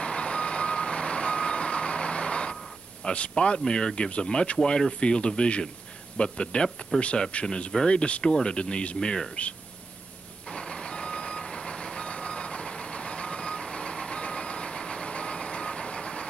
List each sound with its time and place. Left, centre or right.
0.0 s reversing beeps: left
3.0 s speech: left
10.5 s reversing beeps: left